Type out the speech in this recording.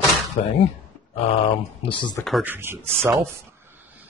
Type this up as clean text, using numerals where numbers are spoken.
Thing. This is the cartridge itself.